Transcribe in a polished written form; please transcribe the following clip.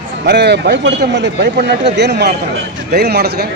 మరి భయపడితే మళ్ళీ భయపడినట్టుగా దేనికి మాట్లాడుతున్నారు? ధైర్యం మాడచ్చుగా.